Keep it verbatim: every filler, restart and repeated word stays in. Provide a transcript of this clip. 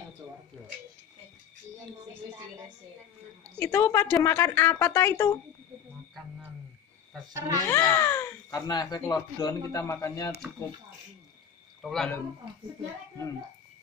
Itu pada makan apa ta itu? Makanan. Karena efek lockdown kita makannya cukup Tulang. Hmm.